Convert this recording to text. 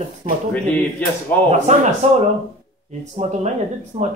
Petites motos. J'ai des pièces rares. Ça ressemble à ça, là. Les petites motos de même, il y a deux petites motos.